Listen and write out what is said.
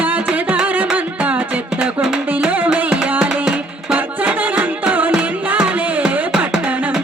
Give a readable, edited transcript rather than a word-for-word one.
చెదారమంతా చెత్త కుండిలో వెయ్యాలి. పచ్చదనంతో నిండాలే పట్టణం.